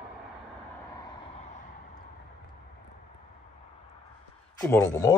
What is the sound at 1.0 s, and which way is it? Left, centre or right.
Vehicle, centre.